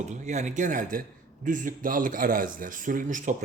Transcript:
Yani genelde düzlük dağlık araziler, sürülmüş toprak.